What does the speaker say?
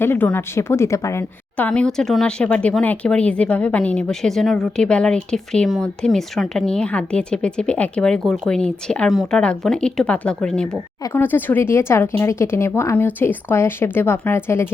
চাইলে ডোনাট শেপও দিতে পারেন। তো আমি হচ্ছে ডোনাট শেপ আর দেবো না, একেবারে ইজিভাবে বানিয়ে নেবো। সেজন্য রুটি বেলার একটি ফ্রির মধ্যে মিশ্রণটা নিয়ে হাত দিয়ে চেপে চেপে একেবারে গোল করে নিচ্ছি, আর মোটা রাখবো না, একটু পাতলা করে নেব। এখন হচ্ছে ছুরি দিয়ে চারো কিনারে কেটে নেব। আমি হচ্ছে স্কোয়ার শেপ দেবো, আপনারা চাইলে।